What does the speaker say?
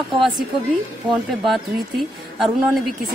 कोवासी को भी फोन पे बात हुई थी और उन्होंने भी किसी।